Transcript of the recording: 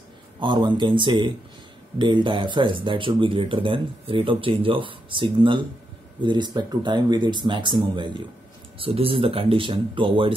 Or one can say delta Fs, that should be greater than rate of change of signal with respect to time with its maximum value. So this is the condition to avoid.